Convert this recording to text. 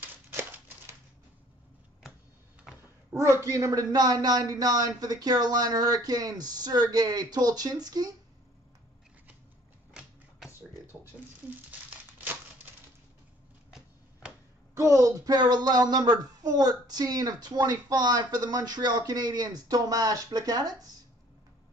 Rookie number to 999 for the Carolina Hurricanes, Sergei Tolchinsky. Sergei Tolchinsky. Gold parallel numbered 14 of 25 for the Montreal Canadiens, Tomas Plekanec.